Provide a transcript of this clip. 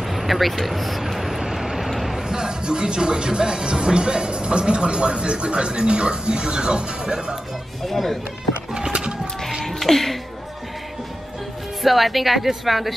And bracelets. You'll get your wager back as a free bet. Must be 21 and physically present in New York. New users only. Bet amount. So I think I just found a